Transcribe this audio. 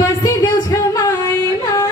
बसिदेऊ छेउमा।